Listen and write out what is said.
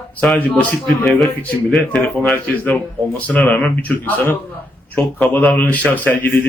Sadece basit bir evrak için bile telefon herkeste olmasına rağmen birçok insanın çok kaba davranışlar sergilediğini.